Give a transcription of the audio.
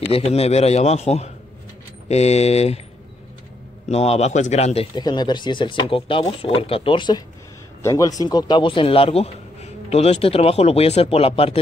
Y déjenme ver ahí abajo. No, abajo es grande. Déjenme ver si es el 5 octavos o el 14. Tengo el 5 octavos en largo. Todo este trabajo lo voy a hacer por la parte